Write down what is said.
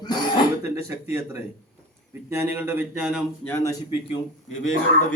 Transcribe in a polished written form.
അത് ദൈവത്തിന്റെ ശക്തിയത്രേ. വിജ്ഞാനികളുടെ വിജ്ഞാനം ഞാൻ നശിപ്പിക്കും, വിവേകികളുടെ.